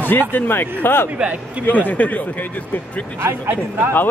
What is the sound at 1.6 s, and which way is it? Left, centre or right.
Speech, left.